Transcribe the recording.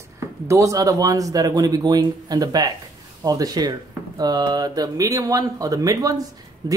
Those are the ones that are going to be going in the back of the chair. The medium one or the mid ones,